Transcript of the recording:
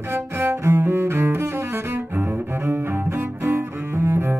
(no speech)